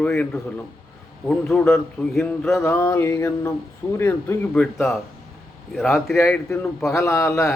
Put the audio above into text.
என்று சொல்லும். உன் சுடர் துகின்றதால் என்னும், சூரியன் தூங்கி போயிட்டா, ராத்திரி ஆயிடுத்து இன்னும் பகலால்.